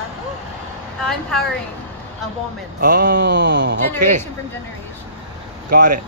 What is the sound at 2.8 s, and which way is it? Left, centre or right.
Speech, right.